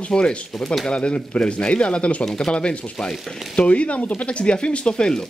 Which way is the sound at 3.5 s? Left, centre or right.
Left.